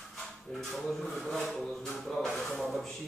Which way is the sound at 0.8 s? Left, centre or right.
Centre.